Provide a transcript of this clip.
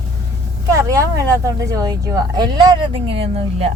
എനിക്ക് അറിയാൻ മേലാത്തോണ്ട് ചോദിക്കുക. എല്ലാവരും ഇതിങ്ങനെയൊന്നും ഇല്ല.